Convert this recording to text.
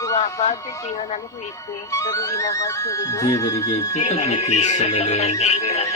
ಬಾಧ್ಯತೆಯನ್ನು ಅನುಭವಿಸಿ ಪ್ರಭುವಿನ ವಾಕ್ಯವಿದು. ದೇವರಿಗೆ ಕೃತಜ್ಞತೆ ಸಲ್ಲಲಿ.